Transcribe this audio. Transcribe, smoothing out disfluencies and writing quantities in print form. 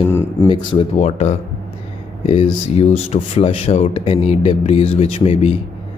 Mixed with water is used to flush out any debris which may be